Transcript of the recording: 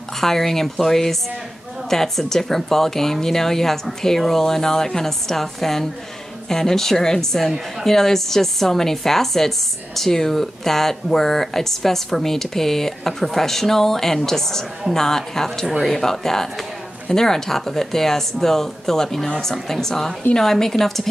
Hiring employees, that's a different ballgame. You know, you have payroll and all that kind of stuff and insurance, and you know, there's just so many facets to that where it's best for me to pay a professional and just not have to worry about that. And they're on top of it. They ask, they'll let me know if something's off. You know, I make enough to pay.